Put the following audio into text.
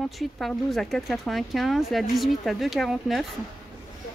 38 par 12 à 4,95, la 18 à 2,49.